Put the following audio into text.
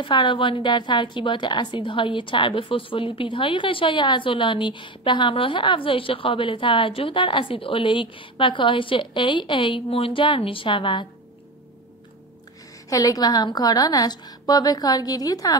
فراوانی در ترکیبات اسیدهای چرب فسفولیپیدهای غشای عضلانی به همراه افزایش قابل توجه در اسید اولئیک و کاهش AA منجر می شود. هلک و همکارانش با بکارگیری.